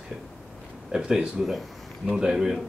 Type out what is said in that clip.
Appetite is good, right? No diarrhea.